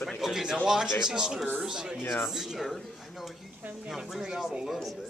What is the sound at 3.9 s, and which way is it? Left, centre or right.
Speech, centre.